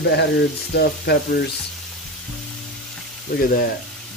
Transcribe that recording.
Battered stuffed peppers. Look at that.